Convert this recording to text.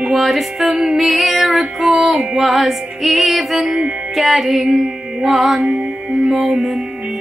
What if the miracle was even getting one moment?